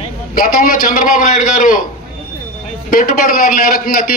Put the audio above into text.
గతంలో చంద్రబాబు నాయుడు గారు పెట్టుబడిదారులు ఏ రకంగా